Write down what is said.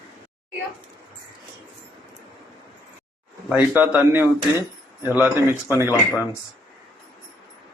லைட்டாக தண்ணி ஊற்றி எல்லாத்தையும் மிக்ஸ் பண்ணிக்கலாம் ஃப்ரெண்ட்ஸ்.